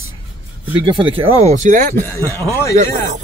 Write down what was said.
It'd be good for the kid. Oh, see that? Yeah. Oh, yeah.